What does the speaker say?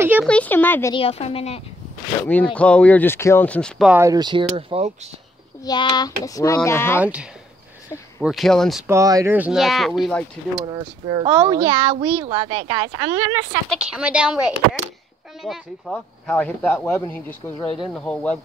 Could you please do my video for a minute? Yeah, me and Chloe are just killing some spiders here, folks. Yeah, this is my We're on a hunt. We're killing spiders, and that's what we like to do in our spare time. Oh, yeah, we love it, guys. I'm going to set the camera down right here for a minute. Look, see, Chloe, how I hit that web, and he just goes right in. The whole web.